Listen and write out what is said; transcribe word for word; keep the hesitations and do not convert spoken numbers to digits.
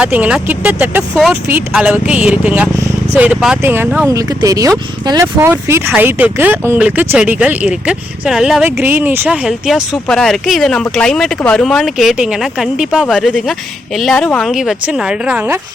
பார்த்தீங்கன்னா கிட்டத்தட்ட four feet அளவுக்கு இருக்குங்க. ஸோ இது பார்த்தீங்கன்னா உங்களுக்கு தெரியும், நல்ல ஃபோர் ஃபீட் ஹைட்டுக்கு உங்களுக்கு செடிகள் இருக்குது. ஸோ நல்லாவே க்ரீனிஷாக, ஹெல்த்தியாக, சூப்பராக இருக்குது. இது நம்ம கிளைமேட்டுக்கு வருமானு கேட்டிங்கன்னா கண்டிப்பாக வருதுங்க. எல்லாரும் வாங்கி வச்சு நடுறாங்க.